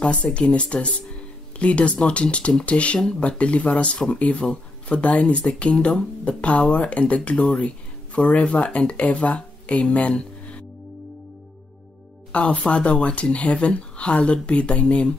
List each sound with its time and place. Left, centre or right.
0.0 s speech: left
3.3 s speech: left
12.3 s speech: left